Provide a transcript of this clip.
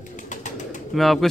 मैं आपको।